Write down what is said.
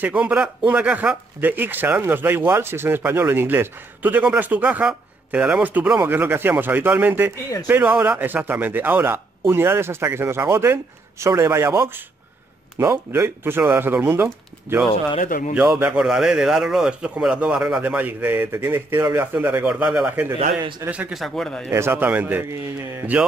Se compra una caja de Ixalan, nos da igual si es en español o en inglés. Tú te compras tu caja, te daremos tu promo, que es lo que hacíamos habitualmente, pero ahora, exactamente, ahora, unidades hasta que se nos agoten, sobre de Vaya Box, ¿no? Joy, ¿tú se lo darás a todo el mundo? Yo se lo daré a todo el mundo. Yo me acordaré de darlo, esto es como las nuevas reglas de Magic, tienes la obligación de recordarle a la gente, tal. Eres el que se acuerda. Exactamente. Yo.